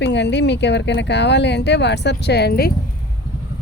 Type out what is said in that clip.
అండి. మీకు ఎవరికైనా కావాలి అంటే వాట్సాప్ చేయండి.